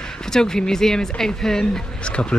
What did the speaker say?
Photography Museum is open. There's a couple of